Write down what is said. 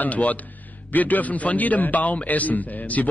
Antwort: Wir dürfen von jedem Baum essen. Sie